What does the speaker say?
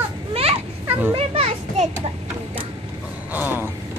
मैं बास्केट।